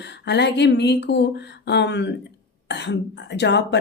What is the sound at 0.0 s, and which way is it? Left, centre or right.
Speech, left.